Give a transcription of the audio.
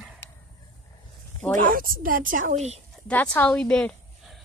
Well, yeah. That's how we made.